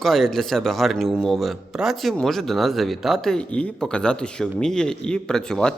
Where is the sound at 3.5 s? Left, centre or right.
Left.